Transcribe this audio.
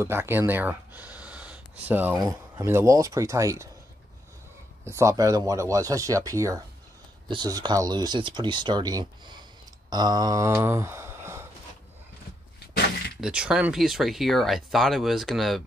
Back in there. So, I mean, the wall's pretty tight. It's a lot better than what it was, especially up here. This is kind of loose. It's pretty sturdy. The trim piece right here, I thought it was gonna